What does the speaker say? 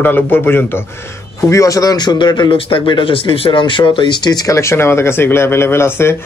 Total উপর পর্যন্ত খুবই অসাধারণ সুন্দর একটা লুকস থাকবে। এটা হচ্ছে স্লিভসের অংশ। তো স্টিচ কালেকশন আমাদের কাছে এগুলো অ্যাভেলেবেল আছে।